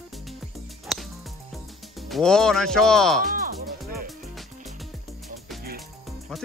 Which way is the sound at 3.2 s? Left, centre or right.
Right.